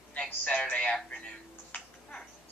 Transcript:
Next Saturday afternoon.